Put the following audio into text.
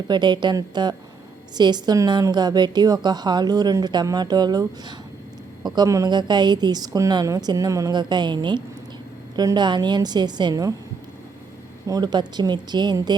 సరిపడేటంత చేస్తున్నాను కాబట్టి ఒక ఆలు, 2 టమాటాలు, ఒక మునగకాయ తీసుకున్నాను. చిన్న మునగకాయని 2 ఆనియన్స్ వేసాను, 3 పచ్చిమిర్చి. ఇంతే.